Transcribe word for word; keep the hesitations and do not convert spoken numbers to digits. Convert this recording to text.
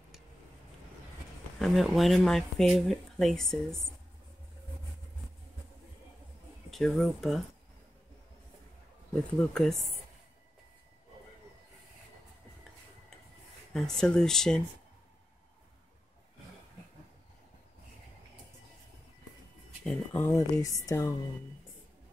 I'm at one of my favorite places, Jurupa, with Lucas and Solution and all of these stones.